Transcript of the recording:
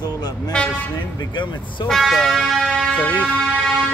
ל-120 וגם את סוף צריך.